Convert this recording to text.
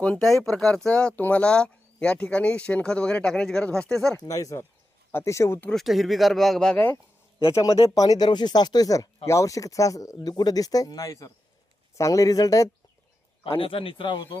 कोणत्याही प्रकारचं तुम्हाला या ठिकाणी शेणखत वगैरे टाकण्याची गरज भासते सर? नाही सर. अतिशय उत्कृष्ट हिरवीगार बाग बाग आहे. याच्यामध्ये पाणी दरवर्षी साचतोय सर, यावर्षी सास कुठं दिसतंय? नाही सर. चांगले रिझल्ट आहेत. पाण्याचा निचरा होतो.